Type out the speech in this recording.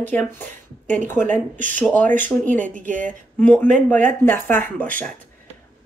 که یعنی کلا شعارشون اینه دیگه، مؤمن باید نفهم باشد.